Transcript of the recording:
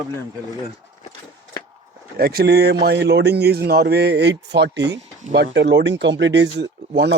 Actually, my loading is Norway 8:40, but loading complete is 1.